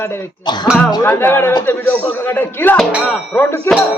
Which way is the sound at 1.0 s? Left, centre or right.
Left.